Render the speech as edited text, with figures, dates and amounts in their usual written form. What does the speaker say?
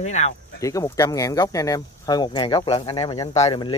Thế nào? Chỉ có 100.000 gốc nha anh em, hơn 1.000 gốc lận, anh em mà nhanh tay rồi mình.